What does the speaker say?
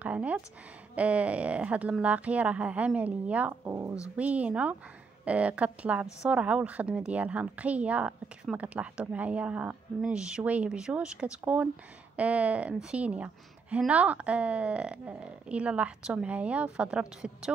القناة. هاد الملاقيه راها عملية وزوينه، كتطلع بسرعة والخدمة ديالها نقية كيف ما كتلاحظوا معايا، راها من الجوية بجوج كتكون مفينيه. هنا الا لاحظتوا معايا فضربت في الثوب.